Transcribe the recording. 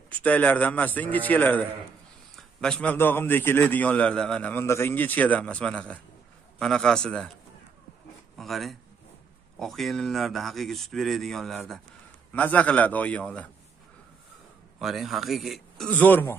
Tutaylardan emas, ingichkalardan. Bashmaldog'imdek keladiganlardan mana bundaqa ingichkadan emas, manaqa. Manaqasidan. Mana qarang. Oq yelinlardan, haqiqiy sut beradiganlardan. Maza qiladi olgan odam. Qarang, haqiqiy zo'r mol.